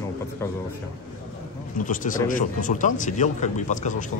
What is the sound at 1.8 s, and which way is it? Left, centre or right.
Speech, left.